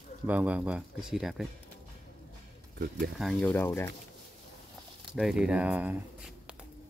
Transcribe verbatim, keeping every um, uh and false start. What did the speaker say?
Vâng vâng vâng, cái xi đẹp đấy. Cực đẹp. Hàng nhiều đầu đẹp. Đây thì là.